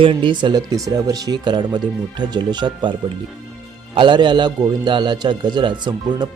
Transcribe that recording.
दहीहंडी सलग तिसऱ्या वर्षी कराडमध्ये मोठ्या जल्लोषात पार पडली. आला रे आला गोविंदा आलाच्या गजरात संपूर्ण.